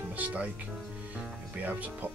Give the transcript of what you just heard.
Mistake, you'll be able to pop.